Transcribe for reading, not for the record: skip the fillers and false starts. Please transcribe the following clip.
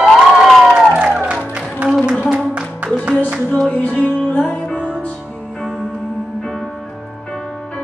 好不好？有些事都已经来不及。